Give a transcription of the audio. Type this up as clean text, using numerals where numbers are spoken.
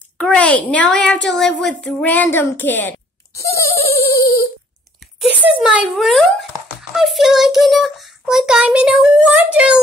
Great, now I have to live with random kid. This is my room? I feel like I'm in a